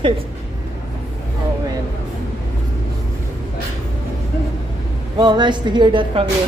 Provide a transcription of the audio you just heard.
Oh man. Well, nice to hear that from you.